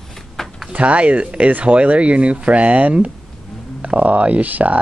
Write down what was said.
Ty, is Hoyler your new friend? Oh, you're shy.